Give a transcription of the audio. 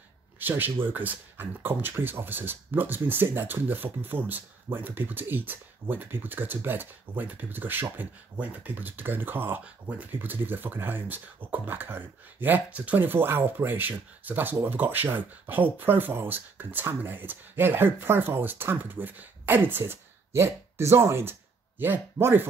Social workers and Coventry police officers, not just been sitting there twiddling their fucking thumbs, waiting for people to eat, and waiting for people to go to bed, and waiting for people to go shopping, and waiting for people to go in the car, and waiting for people to leave their fucking homes or come back home. Yeah, it's a 24-hour operation. So that's what we've got to show. The whole profile's contaminated. Yeah, the whole profile was tampered with, edited, yeah, designed, yeah, modified.